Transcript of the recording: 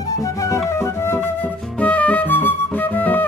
(no speech)